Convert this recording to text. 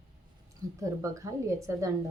तर बघाल याचा दांडा.